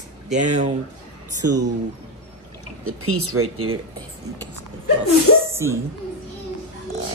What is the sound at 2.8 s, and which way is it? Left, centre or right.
Speech, right.